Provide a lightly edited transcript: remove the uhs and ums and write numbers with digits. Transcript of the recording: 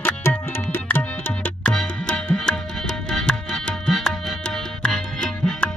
(no speech)